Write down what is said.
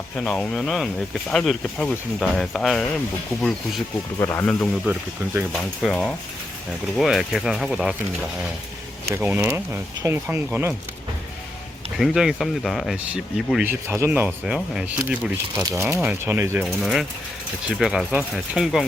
앞에 나오면은 이렇게 쌀도 이렇게 팔고 있습니다. 예, 쌀 뭐 9불 99, 그리고 라면 종류도 이렇게 굉장히 많고요. 예, 그리고 계산하고 나왔습니다. 예, 제가 오늘 총 산 거는 굉장히 쌉니다. 12불 24전 나왔어요. 12불 24전. 저는 이제 오늘 집에 가서 총각.